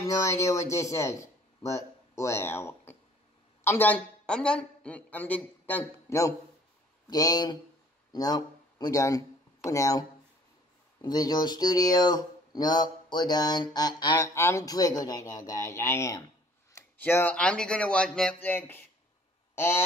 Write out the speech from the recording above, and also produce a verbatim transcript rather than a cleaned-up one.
No idea what this is, but well, I'm done. I'm done. I'm done. No. Game. No. We're done. For now. Visual Studio. No, we're done. I, I, I'm triggered right now, guys. I am. So, I'm just gonna watch Netflix. And